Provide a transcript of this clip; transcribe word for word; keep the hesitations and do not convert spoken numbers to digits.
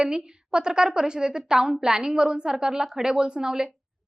यांनी पत्रकार परिषदेत टाउन प्लॅनिंगवरून सरकारला खडे बोल सुनावले.